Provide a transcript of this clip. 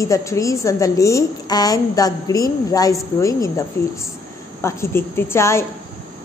The trees and the lake and the green rice growing in the fields. পাখি দেখতে চায়।